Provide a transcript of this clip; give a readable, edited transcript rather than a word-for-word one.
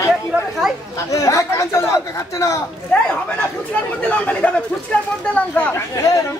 কিভাবে খাই? কাঁচা লঙ্কা খাচ্ছে না। এই হবে না, ফুচকার মধ্যে লঙ্কা নিতে হবে, ফুচকার মধ্যে লঙ্কা।